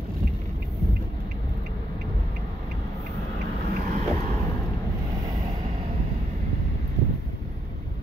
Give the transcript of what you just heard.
(no speech)